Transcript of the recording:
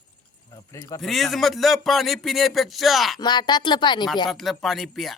Fridge मधलं पाणी पिण्यापेक्षा माठातलं पाणी प्या. माठातलं पाणी पिया.